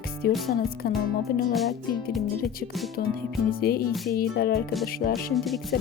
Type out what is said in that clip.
İstiyorsanız kanalıma abone olarak bildirimleri açık tutun. Hepinize iyi seyirler arkadaşlar. Şimdilik.